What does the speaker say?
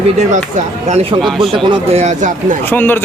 বিডের বাচ্চা, রানী সংকট বলতে কোনো জাত নাই। সুন্দর।